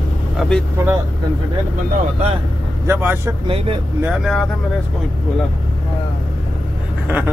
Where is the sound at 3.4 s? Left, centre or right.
Right.